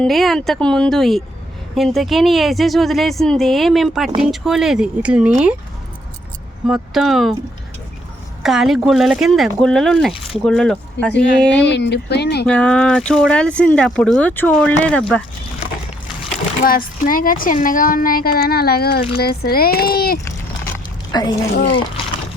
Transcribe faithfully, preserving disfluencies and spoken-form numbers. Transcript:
అంతకు ముందు ఇంతకీ వేసేసి వదిలేసింది, మేము పట్టించుకోలేదు వీటిని. మొత్తం ఖాళీ గుల్లల కింద గుల్లలు ఉన్నాయి, గుల్లలు అసలు ఏమి ఎండిపోయినాయి. ఆ, చూడాల్సింది అప్పుడు చూడలేదబ్బా. వస్తున్నాయి కదా, చిన్నగా ఉన్నాయి కదా అని అలాగే వదిలేస్తారు. ఏయ్! అయ్యయ్యో.